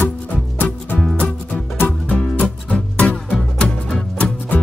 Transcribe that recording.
(no speech)